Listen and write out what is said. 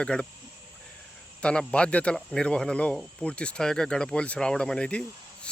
తన బాధ్యతల నిర్వహణలో పూర్తి స్థాయిగా గడపవలసి రావడం అనేది.